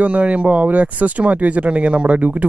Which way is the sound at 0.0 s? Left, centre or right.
Right.